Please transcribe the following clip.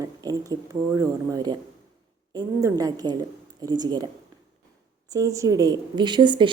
എനിക്കെപ്പോഴും ഓർമ്മ വരിക. എന്തുണ്ടാക്കിയാലും രുചികരം. ചേച്ചിയുടെ വിഷു സ്പെഷ്യൽ.